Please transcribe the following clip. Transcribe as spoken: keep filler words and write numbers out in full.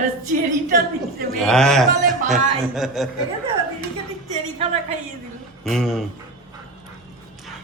চেরিটা দিচ্ছে। হ্যাঁ। বলে ভাই, ঠিক আছে, দিদিকে ঠিক চেরি খানা খাইয়ে দিল। হুম।